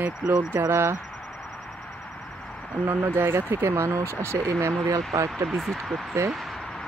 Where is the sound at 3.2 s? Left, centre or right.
Right.